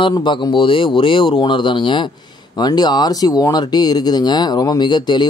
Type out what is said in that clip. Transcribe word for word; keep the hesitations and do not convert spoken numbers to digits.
ஓனர்னு பார்க்கும்போது ஒரே ஒரு ஓனர் தானுங்க. வண்டி ஆர்சி ஓனர்ட்டே இருக்குதுங்க. ரொம்ப மிக தெளிவு.